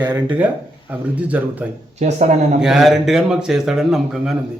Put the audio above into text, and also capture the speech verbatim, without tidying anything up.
గ్యారెంటీగా అభివృద్ధి జరుగుతాయి. చేస్తాడనే నమ్మకం. గ్యారెంటీగా మాకు చేస్తాడని నమ్మకంగానే ఉంది.